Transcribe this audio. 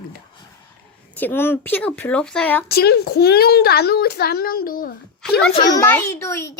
지금 피가 별로 없어요. 지금 공룡도 안 오고 있어, 한 명도. 한 마리도 이제.